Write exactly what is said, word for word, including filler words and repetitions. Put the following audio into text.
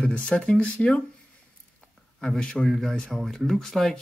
To the settings here, I will show you guys how it looks like.